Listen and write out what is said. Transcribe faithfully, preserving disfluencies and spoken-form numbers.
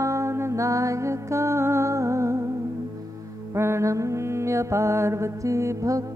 Nayaka Pranamya Parvati.